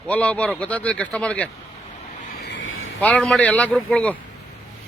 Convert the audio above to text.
Ola Uber ಗೊತ್ತಾಗ್ತದೆ ಕಸ್ಟಮರ್ಗೆ. Forward ಮಾಡಿ ಎಲ್ಲ ಗ್ರೂಪ್ಗಳಿಗೂ.